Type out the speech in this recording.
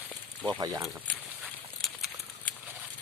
บ่อผายางครับ